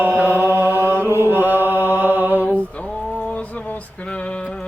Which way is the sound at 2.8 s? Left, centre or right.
Centre.